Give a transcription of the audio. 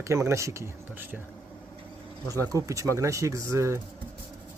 Takie magnesiki, patrzcie. Można kupić magnesik z